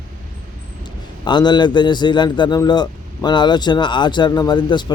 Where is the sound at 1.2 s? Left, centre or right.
Centre.